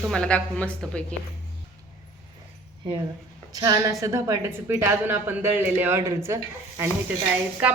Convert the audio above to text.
तुम्हाला दाखवू मस्तपैकी. हे बघा, छान असं धपाट्याचं पीठ अजून आपण दळलेलं आहे ऑर्डरचं आणि ह्याच्यात आहे.